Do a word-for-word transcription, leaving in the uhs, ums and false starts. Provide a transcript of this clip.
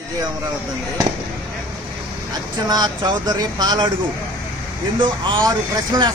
విజయ అమరావతి అండి. అర్చనా చౌదరి పాలడుగు. ఇందు ఆరు ప్రశ్నలు.